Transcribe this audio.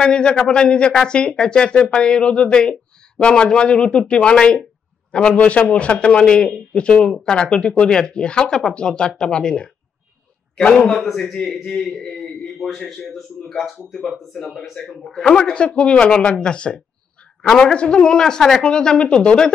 নিজের কাপড়টা নিজে কাচি, কাচে আসতে পারি রোদে দেই, বা মাঝে মাঝে রুটি টুটি বানাই, আবার বসে বসাতে মানে কিছু কাটাকুটি করি আর কি, হালকা পাতলা তো একটা পারি না। কেমন লাগতেছে যে এই বয়সে এসে এত সুন্দর কাজ করতে পারতেছেন, আপনার কাছে এখন বর্তমানে? আমার কাছে খুবই ভালো লাগতেছে। আমার কাছে তো মনে হয় স্যার এখন যদি আমি একটু দৌড়াইতে।